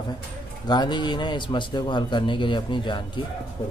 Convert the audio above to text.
हैं। गांधी जी ने इस मसले को हल करने के लिए अपनी जान की।